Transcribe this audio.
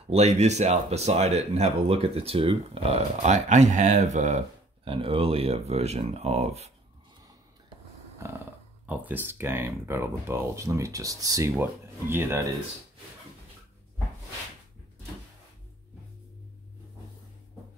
Lay this out beside it and have a look at the two. I have an earlier version of this game, the Battle of the Bulge. Let me just see what year that is.